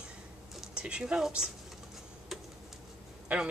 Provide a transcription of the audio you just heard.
Tissue helps. I don't